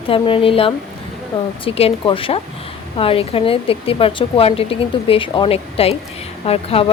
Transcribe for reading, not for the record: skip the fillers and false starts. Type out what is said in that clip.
আমরা নিলাম চিকেন কষা। আর এখানে দেখতেই পাচ্ছ কোয়ান্টিটি কিন্তু বেশ অনেকটাই। আর খাবার।